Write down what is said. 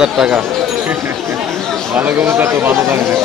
টাকা। ভালো কবুতর তো ভালো দাম।